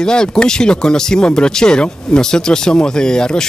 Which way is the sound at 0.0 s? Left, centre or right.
Centre.